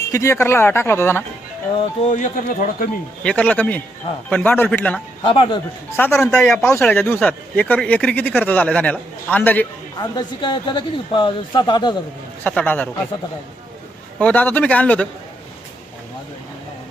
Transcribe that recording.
किती एकरला टाकला होता दाना? तो एकरला थोडा कमी. एकरला कमी आहे. हा. पण भांडवल फिटलं ना? हा, भांडवल भेटली. साधारणतः या पावसाळ्याच्या दिवसात एकरी किती खर्च झाला धान्याला अंदाजे? अंदाजे काय त्याला किती 7-8 हजार रुपये. 7-8 हजार रुपये. 7-8 हजार. हो दादा, तुम्ही काय आणलं होतं?